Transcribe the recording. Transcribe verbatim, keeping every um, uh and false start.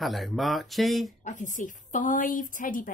Hello, Marchie. I can see five teddy bears.